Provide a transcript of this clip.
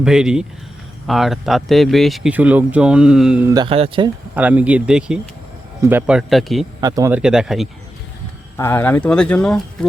Very, আর তাতে বেশ কিছু লোকজন দেখা যাচ্ছে। আর আমি গিয়ে দেখি ব্যাপারটা কি আর তোমাদেরকে দেখাই। আর আমি তোমাদের জন্য পুরো।